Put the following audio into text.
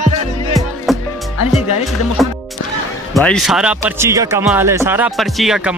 भाई सारा पर्ची का कमाल है, सारा पर्ची का कमाल।